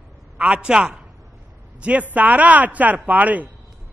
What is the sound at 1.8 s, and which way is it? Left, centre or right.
A man's voice, right.